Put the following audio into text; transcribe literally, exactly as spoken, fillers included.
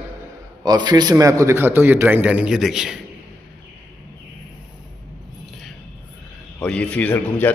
और फिर से मैं आपको दिखाता हूँ ये ड्राइंग डाइनिंग, ये देखिए। और ये फिर इधर घूम जाता।